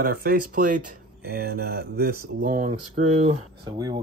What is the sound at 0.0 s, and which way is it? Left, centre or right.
Speech, right.